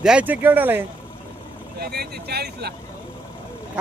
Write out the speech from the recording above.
द्यायचे केवढ्याला आहे? 40 ला.